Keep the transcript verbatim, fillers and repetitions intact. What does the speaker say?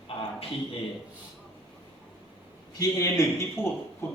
อ่า พี เอ พี เอ หนึ่งที่พูดคุณ